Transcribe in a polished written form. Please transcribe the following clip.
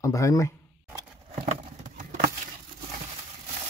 And behind me.